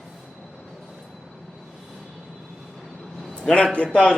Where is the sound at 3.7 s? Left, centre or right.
Left.